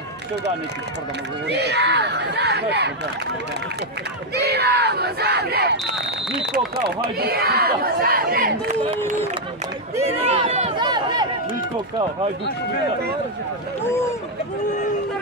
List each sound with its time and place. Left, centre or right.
1.5 s battle cry: right
4.4 s battle cry: right
6.5 s speech: right
10.0 s speech: right